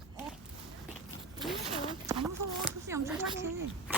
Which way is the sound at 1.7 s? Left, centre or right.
Centre.